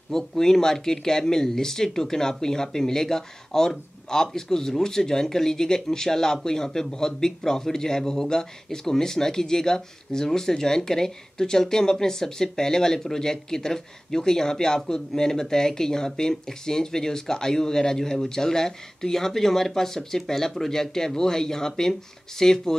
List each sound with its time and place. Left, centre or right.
0.1 s speech: centre